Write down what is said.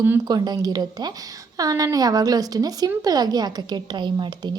ತುಂಬ್ಕೊಂಡಂಗಿರುತ್ತೆ. ನಾನು ಯಾವಾಗಲೂ ಅಷ್ಟೇ ಸಿಂಪಲಾಗಿ ಹಾಕೋಕ್ಕೆ ಟ್ರೈ ಮಾಡ್ತೀನಿ.